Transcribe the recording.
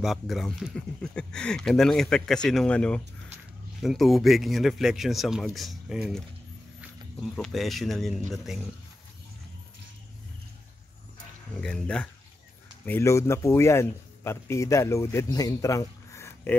Background. Ganda ng effect kasi nung ano, ng tubig, yung reflection sa mugs. Ayun. Ang professional yung dating. Ang ganda. May load na po yan. Partida, loaded na yung trunk.